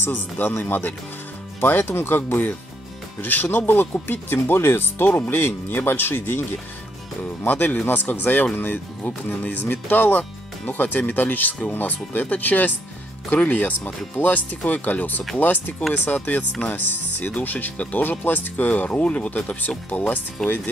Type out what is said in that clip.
С данной моделью. Поэтому как бы решено было купить, тем более 100 рублей небольшие деньги. Модель у нас, как заявлено, выполнена из металла. Ну, хотя металлическая у нас вот эта часть. Крылья, я смотрю, пластиковые, колеса пластиковые, соответственно. Сидушечка тоже пластиковая, руль, вот это все пластиковое.